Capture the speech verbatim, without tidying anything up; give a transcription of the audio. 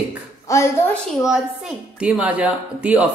Although she was sick. ती माझ्या ती.